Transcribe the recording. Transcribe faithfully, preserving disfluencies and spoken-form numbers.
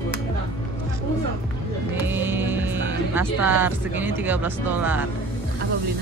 Nih, nastar segini tiga belas dolar. Apa beli?